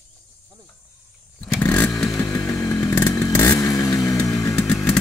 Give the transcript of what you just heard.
(no speech)